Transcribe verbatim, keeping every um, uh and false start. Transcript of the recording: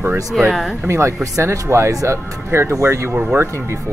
Yeah. But I mean, like percentage-wise, uh, compared to where you were working before.